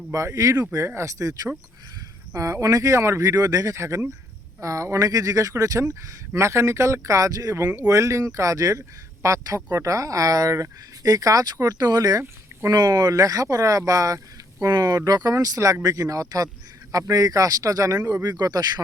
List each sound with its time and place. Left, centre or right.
0.1 s speech: right